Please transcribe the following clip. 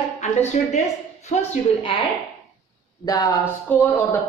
Understood this? First you will add the score or the